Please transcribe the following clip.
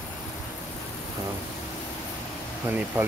Pani.